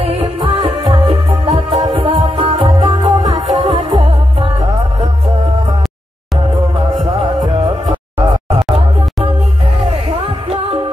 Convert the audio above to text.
Tetap semangat kanggo masa depan. Tetap semangat kanggo masa depan.